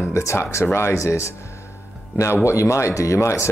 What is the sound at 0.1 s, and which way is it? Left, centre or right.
Speech, left.